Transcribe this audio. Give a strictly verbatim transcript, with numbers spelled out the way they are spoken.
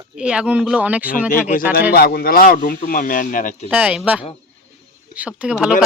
এই আগুনগুলো অনেক সময় থাকে কাঠের। আগুন জ্বালাও, ডুম টুমা ম্যান না রাখতে। তাই? বাহ, সব থেকে ভালো।